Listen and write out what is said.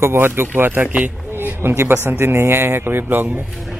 को बहुत दुख हुआ था कि उनकी बसंती नहीं आए है कभी ब्लॉग में।